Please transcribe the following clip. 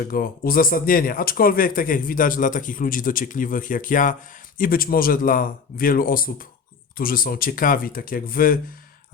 Uzasadnienia. Aczkolwiek, tak jak widać, dla takich ludzi dociekliwych jak ja i być może dla wielu osób, którzy są ciekawi, tak jak wy,